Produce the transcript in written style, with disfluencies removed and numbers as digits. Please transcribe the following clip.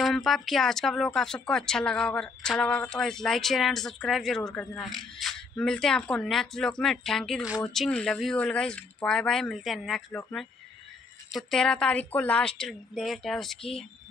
Hope आपकी आज का व्लॉग आप सबको अच्छा लगा होगा। अच्छा लगा होगा तो like share and subscribe जरूर कर देना। मिलते हैं आपको नेक्स्ट व्लॉग में। Thank you watching, love you all guys, bye bye. मिलते हैं नेक्स्ट व्लॉग में। तो 13 तारीख को लास्ट डेट है उसकी।